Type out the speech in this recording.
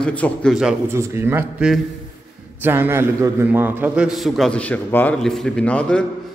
Çox gözəl, ucuz qiymətdir. Cəmi 54 min manatadır. Su, qaz, işıq var, liftli binadır.